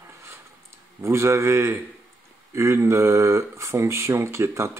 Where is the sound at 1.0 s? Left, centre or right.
Right.